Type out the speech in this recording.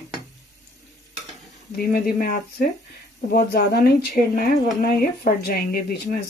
धीमे धीमे हाथ से, तो बहुत ज़्यादा नहीं छेड़ना है वरना ये फट जाएंगे बीच में।